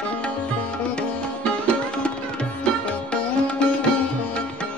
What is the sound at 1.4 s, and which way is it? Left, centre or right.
Sitar, left.